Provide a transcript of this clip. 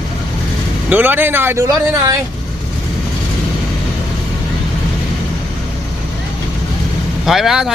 ดูรถให้หน่อย ดูรถให้หน่อย ถอยมาถอย